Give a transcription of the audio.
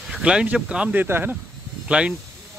client जब काम देता है ना, क्लाइंट